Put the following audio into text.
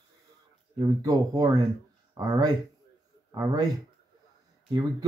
Here we go, Hourihane. All right. All right. Here we go.